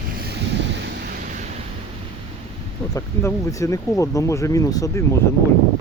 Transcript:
Ну так, на вулиці не холодно, може -1, може 0.